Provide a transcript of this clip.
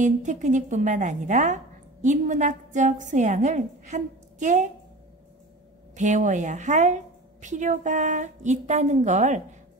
테크닉뿐만 아니라 인문학적 소양을 함께 배워야 할 필요가 있다는 걸.